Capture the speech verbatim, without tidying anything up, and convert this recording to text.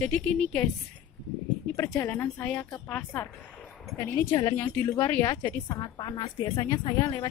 Jadi gini guys, ini perjalanan saya ke pasar. Dan ini jalan yang di luar ya, jadi sangat panas. Biasanya saya lewat.